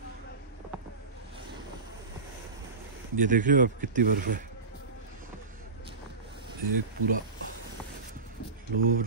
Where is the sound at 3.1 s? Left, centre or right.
Right.